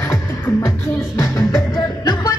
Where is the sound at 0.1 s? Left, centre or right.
Left.